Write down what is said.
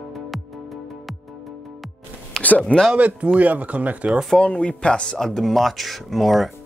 So now that we have connected our phone, we pass at the much more